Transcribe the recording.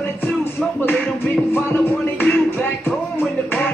Or two, smoke a little bit and follow one of you back home when the party.